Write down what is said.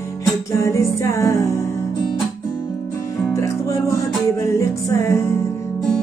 حيت la liste طريق طويل واخا كيبان لي قصير.